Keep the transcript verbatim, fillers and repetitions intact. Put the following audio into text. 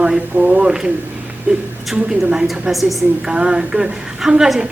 있고 이렇게 중국인도 많이 접할 수 있으니까 그 한 가지.